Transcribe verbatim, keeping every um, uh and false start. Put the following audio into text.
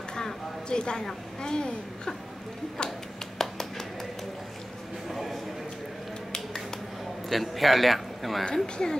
看自己带上，哎，呵，真棒，真漂亮，是吗？真漂。